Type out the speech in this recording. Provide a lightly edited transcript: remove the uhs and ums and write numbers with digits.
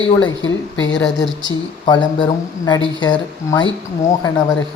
திரையுலகில் பேரதிர்ச்சி. பழம்பெரும் நடிகர் மைக் மோகன் அவர்கள்.